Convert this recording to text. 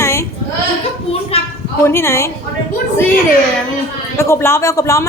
ไหน ปูนครับ ปูนที่ไหน สีแดง ไปกบเล้าไปเอากบเล้ามา